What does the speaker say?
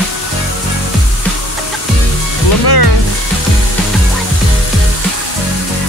Lemur.